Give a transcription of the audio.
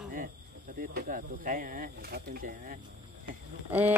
Nè, có tí có tu cái hả? Có tên trẻ hả?